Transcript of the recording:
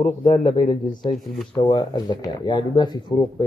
فروق دالة بين الجنسين في المستوى الذكاء، يعني ما في فروق.